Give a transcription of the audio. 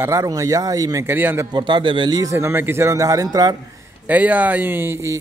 Agarraron allá y me querían deportar de Belice, no me quisieron dejar entrar. Ella y